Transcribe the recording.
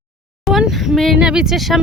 এখন মেরিনা বিচের সামনে।